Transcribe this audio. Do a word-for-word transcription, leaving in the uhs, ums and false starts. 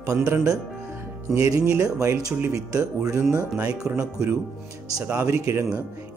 പന്ത്രണ്ട് ഞെരിഞ്ഞില്, വയൽച്ചുള്ളി വിത്ത്, ഉഴുന്ന്, നായ്ക്കുരണക്കുരു, ശതാവരി കിഴങ്ങ്.